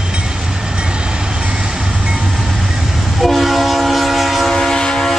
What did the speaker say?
(no speech)